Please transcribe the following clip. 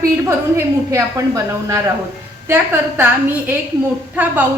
पीठ भरून हे मुठे आपण बनवणार आहोत. त्याकरता मी एक मोठा बाउल.